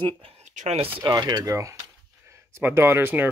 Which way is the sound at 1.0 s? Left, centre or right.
Right.